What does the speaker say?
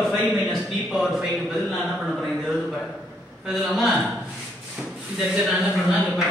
5 minus b power 5 பதில் நான் என்ன பண்ண போறேன்? இதை எழுத போறேன். எழுதலாமா? இந்த இடத்துல நான் என்ன பண்ணலாம்? இங்க.